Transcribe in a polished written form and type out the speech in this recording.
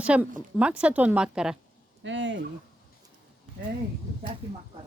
Sä maksat on makkara? Ei. Ei, säkin makkara.